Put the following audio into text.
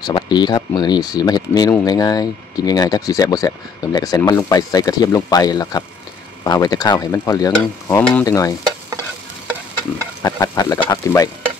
สวัสดีครับ มื้อนี้สิมาเฮ็ดเมนูง่ายๆ กินง่ายๆ จักสิแซ่บบ่แซ่บ เริ่มแรกก็ใส่น้ำมันลงไป ใส่กระเทียมลงไปแล้วครับ ปาไว้จักคราวให้มันพอเหลืองหอมจักหน่อย ผัดๆๆ แล้วก็พักทิ้งไว้